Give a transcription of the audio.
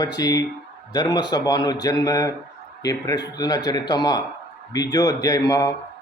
પછી ધર્મસભાનો જન્મ એ પ્રેરિતોના ચરિત્રમાં બીજો અધ્યાયમાં.